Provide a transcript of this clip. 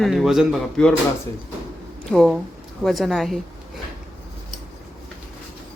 आणि वजन बघा, प्युअर ब्रास आहे. हो, वजन आहे.